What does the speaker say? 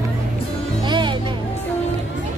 Ναι.